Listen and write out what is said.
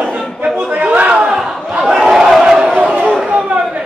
¡Qué puta llamada! ¡Puta madre!